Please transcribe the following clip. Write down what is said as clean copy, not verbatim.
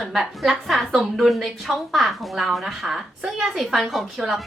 มือนแบบรักษาสมดุลในช่องปากของเรานะคะ ซึ่งยาสีฟันของเคียว